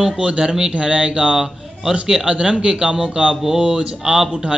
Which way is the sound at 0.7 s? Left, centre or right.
Right.